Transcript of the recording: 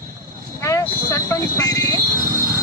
मैं सरपंच बनके।